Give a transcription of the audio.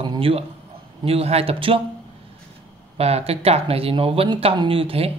Bằng nhựa như hai tập trước. Và cái cạc này thì nó vẫn cong như thế.